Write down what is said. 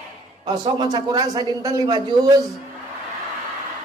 Osok maca Quran sadinten 5 juz.